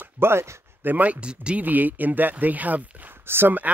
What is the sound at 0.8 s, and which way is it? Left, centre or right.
Speech, right.